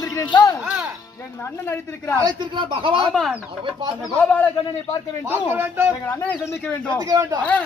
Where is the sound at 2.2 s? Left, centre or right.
Right.